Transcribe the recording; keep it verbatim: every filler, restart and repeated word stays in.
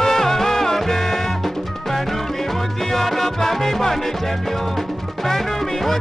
Manu mi hunti ọdọ fa mi bọ̀ ní jẹ̀bi o. Manu mi.